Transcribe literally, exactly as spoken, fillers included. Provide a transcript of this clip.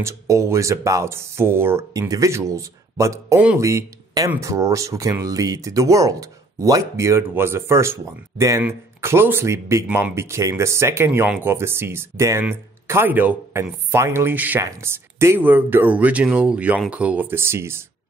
Always about four individuals, but only emperors who can lead the world. Whitebeard was the first one. Then, closely, Big Mom became the second Yonko of the Seas. Then Kaido, and finally Shanks. They were the original Yonko of the Seas.